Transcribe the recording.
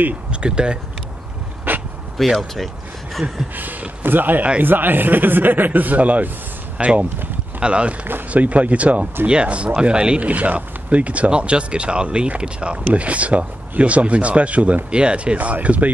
It's a good day. BLT. Is that it? Hey. Is that it? Hello, Hey. Tom. Hello. So you play guitar? Yes, I play lead guitar. Lead guitar? Not just guitar, lead guitar. Lead guitar. You're something special then. Yeah, it is. Because